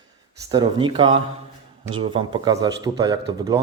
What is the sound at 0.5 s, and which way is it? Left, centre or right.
A man's voice, centre.